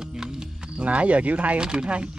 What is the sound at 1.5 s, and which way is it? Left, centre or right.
Speech, right.